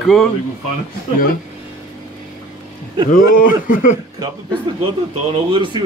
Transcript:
Го фанеш. Капе по стъклото, то е много агресивно.